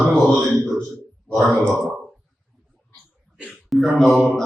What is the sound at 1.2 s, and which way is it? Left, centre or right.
Speech, centre.